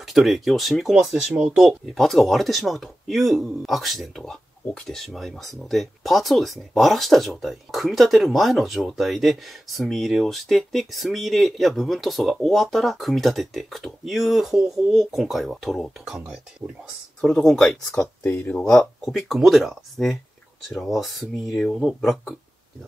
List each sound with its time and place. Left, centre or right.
0.0 s speech: centre
2.0 s speech: centre
17.2 s speech: centre
18.2 s speech: left
18.9 s speech: centre